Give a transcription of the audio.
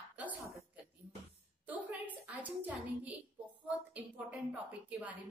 आपका स्वागत करती हूँ। तो फ्रेंड्स, आज हम जानेंगे एक बहुत इंपॉर्टेंट टॉपिक के बारे में।